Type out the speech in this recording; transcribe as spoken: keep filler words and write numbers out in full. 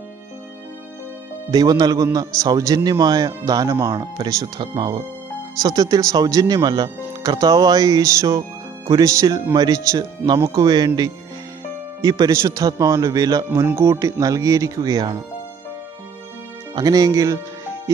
ദൈവം നൽകുന്ന സൗജന്യമായ ദാനമാണ് പരിശുദ്ധാത്മാവ്. സത്യത്തിൽ സൗജന്യമല്ല, കർത്താവായ ഈശോ കുരിശിൽ മരിച്ച് നമുക്ക് വേണ്ടി ഈ പരിശുദ്ധാത്മാവിന്റെ വില മുൻകൂട്ടി നൽകിയിരിക്കുകയാണ്. അങ്ങനെയെങ്കിൽ